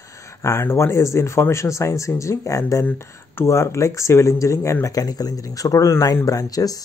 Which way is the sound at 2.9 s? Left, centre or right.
Left.